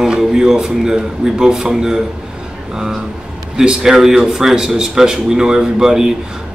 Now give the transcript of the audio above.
But we both from this area of France, so it's special. We know everybody.